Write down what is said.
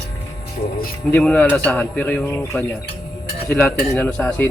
Oo. Hindi mo nalalasahan, pero yung kanya, kasi lahat yan inano sa asin.